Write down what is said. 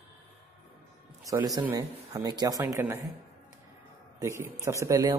solution में हमें क्या फाइंड करना है, देखिए सबसे पहले हम